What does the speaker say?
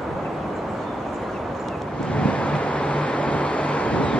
(no speech)